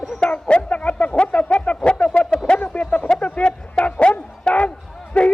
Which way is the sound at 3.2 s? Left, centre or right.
Left.